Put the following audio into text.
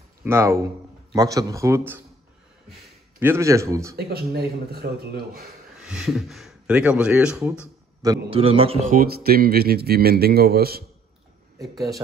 Nou, Max had hem goed. Wie had hem als eerst goed? Ik was een 9 met een grote lul. Rick had hem als eerst goed. Dan, toen had Max hem goed. Tim wist niet wie Mandingo was. Ik zei.